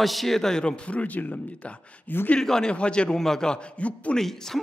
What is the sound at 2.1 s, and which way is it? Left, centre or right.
Speech, left.